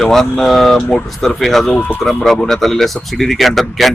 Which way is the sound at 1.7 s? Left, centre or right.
Left.